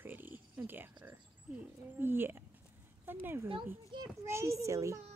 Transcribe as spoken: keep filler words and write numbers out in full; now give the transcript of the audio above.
Pretty. Look at her. Yeah. Yeah. And Nairobi. She's silly.